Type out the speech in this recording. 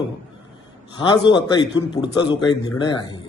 हा जो आता इथून पुढचा जो काही निर्णय आहे.